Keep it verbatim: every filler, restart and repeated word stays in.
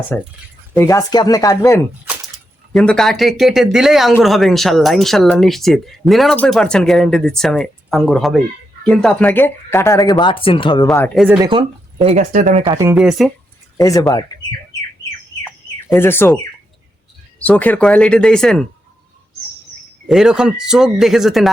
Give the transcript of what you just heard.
আছে। এই গাছকে আপনি কাটবেন, কিন্তু কাটে কেটে দিলেই আঙ্গুর হবে ইনশাল্লাহ, ইনশাল্লাহ নিশ্চিত, নিরানব্বই পার্সেন্ট গ্যারেন্টি দিচ্ছি আমি, আঙ্গুর হবেই। কিন্তু আপনাকে কাটার আগে বাট চিনতে হবে, বাট। এই যে দেখুন, এই গাছটাতে আমি কাটিং দিয়েছি, এই যে বাট, এই যে চোখ, চোখের কোয়ালিটি দিয়েছেন, এইরকম চোখ দেখে যদি না।